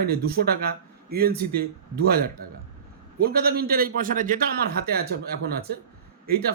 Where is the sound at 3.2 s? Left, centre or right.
Right.